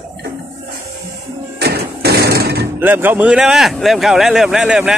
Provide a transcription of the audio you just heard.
เริ่มเข้ามือแล้วนะเริ่มเข้าแล้วเริ่มแล้วเริ่มแล้ว